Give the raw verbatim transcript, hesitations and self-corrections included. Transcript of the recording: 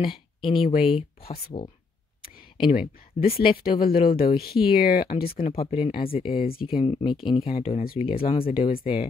Any way possible. Anyway, this leftover little dough here, I'm just gonna pop it in as it is. You can make any kind of donuts really, as long as the dough is there.